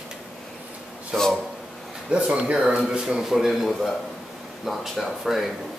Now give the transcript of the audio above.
So this one here I'm just going to put in with that notched out frame.